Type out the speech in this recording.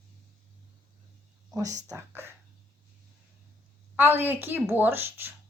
Ось так. Але який борщ?